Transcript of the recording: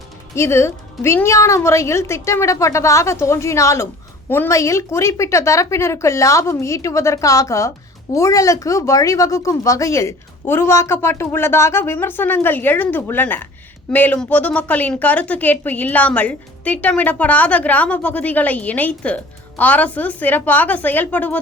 இது விஞ்ஞான முறையில் திட்டமிடப்பட்டதாக தோன்றினாலும் உண்மையில் குறிப்பிட்ட தரப்பினருக்கு லாபம் ஈட்டுவதற்காக ஊழலுக்கு வழிவகுக்கும் வகையில் உருவாக்கப்பட்டுள்ளதாக விமர்சனங்கள் எழுந்து உள்ளன. மேலும் பொதுமக்களின் கருத்து கேட்பு இல்லாமல் திட்டமிடப்படாத கிராம பகுதிகளை இணைத்து அரசு சிறப்பாக செயல்படுவது.